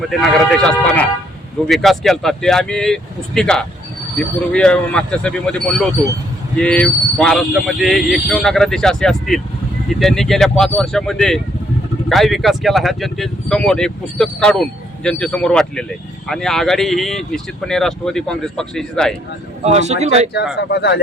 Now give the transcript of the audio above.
मध्ये नगराध्यक्ष असताना जो विकास केला ते आम्ही पुस्तिका मी पूर्वी मागच्या सभेमध्ये म्हणलो होतो की महाराष्ट्रामध्ये एकमेव नगराध्यक्ष असे असतील की त्यांनी गेल्या 5 वर्षामध्ये काय विकास केला ह्या जनतेसमोर एक पुस्तक काढून जनतेसमोर वाटलेलं आहे आणि आघाडी ही निश्चितपणे राष्ट्रवादी काँग्रेस पक्षाचीच आहे. शकील भाई. सभा झाल्या.